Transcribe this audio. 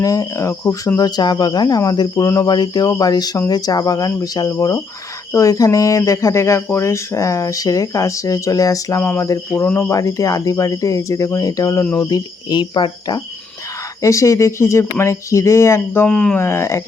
খুব সুন্দর চা বাগান। আমাদের পুরনো বাড়িতেও বাড়ির সঙ্গে চা বাগান বিশাল বড়। তো এখানে দেখা টেখা করে সেরে কাজ সেরে চলে আসলাম আমাদের পুরনো বাড়িতে, আদি বাড়িতে। এই যে দেখুন, এটা হলো নদীর এই পাড়টা। এসেই দেখি যে মানে খিদে একদম।